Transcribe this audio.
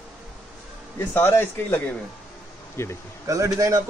ये सारा इसके ही लगे हुए हैं। ये देखिए कलर डिजाइन आपको।